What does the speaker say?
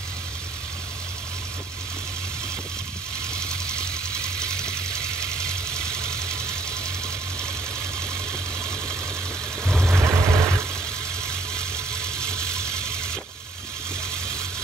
(no speech)